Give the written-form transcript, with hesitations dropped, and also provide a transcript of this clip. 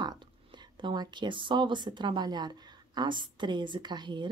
Então, aqui é só você trabalhar as 13 carreiras.